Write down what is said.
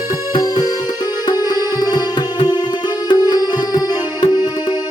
(no speech)